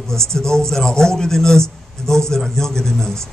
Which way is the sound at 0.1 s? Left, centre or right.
Centre.